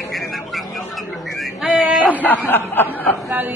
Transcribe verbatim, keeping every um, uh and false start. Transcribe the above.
Eh,